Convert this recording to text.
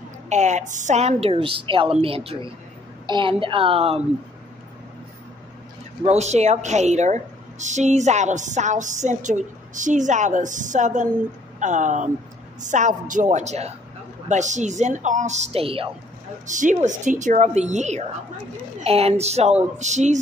At Sanders Elementary. And Rochelle Cater, she's out of South Central, she's out of Southern South Georgia, but she's in Austell. She was Teacher of the Year. And so she's